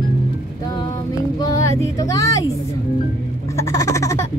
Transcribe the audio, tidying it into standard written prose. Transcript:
Daming baha dito, guys.